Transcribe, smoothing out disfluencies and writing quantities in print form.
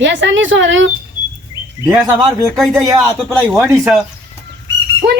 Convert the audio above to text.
ભેંસાની સોરું. ભેંસ અમાર વેકાઈ જઈ, આ તો પેલા યુવાની છે. કોની?